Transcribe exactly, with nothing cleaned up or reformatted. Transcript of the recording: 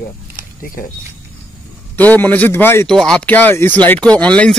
ठीक है। तो मनोजीत भाई, तो आप क्या इस लाइट को ऑनलाइन से